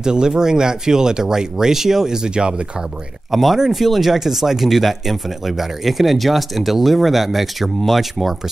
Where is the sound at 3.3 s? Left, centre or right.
Centre.